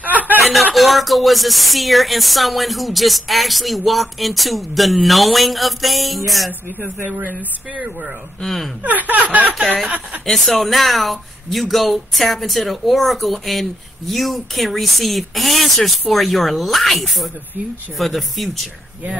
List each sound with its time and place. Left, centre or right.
0.7 s speech: centre
8.4 s speech: centre
8.8 s speech: right
10.2 s speech: centre